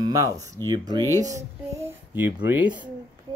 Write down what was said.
Mouth. You breathe. You breathe.